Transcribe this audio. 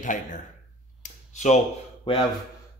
Tightener. So we have